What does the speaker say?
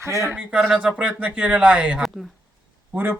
हे मी करण्याचा प्रयत्न केलेला आहे. हा पुरे.